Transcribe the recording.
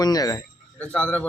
কোন জায়গায়? এটা চাঁদরা।